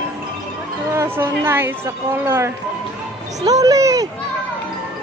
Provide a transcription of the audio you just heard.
Oh, so nice the color. Slowly.